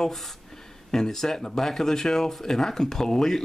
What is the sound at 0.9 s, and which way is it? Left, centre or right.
Speech, centre.